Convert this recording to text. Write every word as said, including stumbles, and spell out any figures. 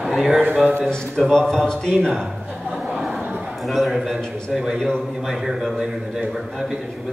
And he heard about this Faustina and other adventures. Anyway, you'll, you might hear about it later in the day. We're happy that you're with